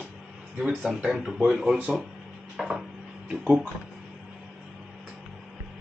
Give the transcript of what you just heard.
Give it some time to boil also, to cook.